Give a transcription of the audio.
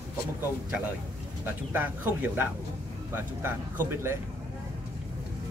Có một câu trả lời là chúng ta không hiểu đạo và chúng ta không biết lễ.